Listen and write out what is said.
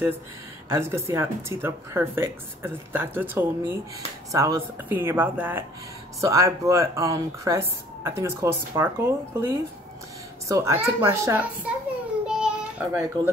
As you can see, her teeth are perfect, as the doctor told me. So I was thinking about that. So I brought Crest, I think it's called Sparkle, I believe. So I took my shot. All right, go look.